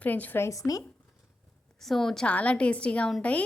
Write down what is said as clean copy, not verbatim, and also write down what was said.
French ఫ్రైస్ని. So చాలా టేస్టీగా ఉంటాయి.